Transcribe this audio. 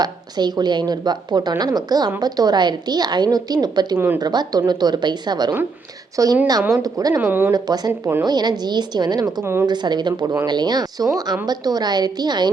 செய்கூலி 500 ரூபாய் போட்டோம்னா நமக்கு 51,533 ரூபாய் 91 பைசா வரும். ஸோ இந்த அமௌண்ட்டு கூட நம்ம 3% போடணும். ஏன்னா ஜிஎஸ்டி வந்து நமக்கு 3% போடுவாங்க இல்லையா? ஸோ 51,500.